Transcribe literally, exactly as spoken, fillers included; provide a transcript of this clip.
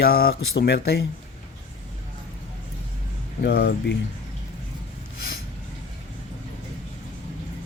Customer tay. Grabe.